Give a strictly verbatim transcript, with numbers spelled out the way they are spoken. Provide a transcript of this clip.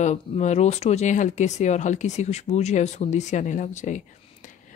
Roast हो जाएँ हल्के से और हल्की सी खुशबू जो है सोंधी सी आने लग जाए।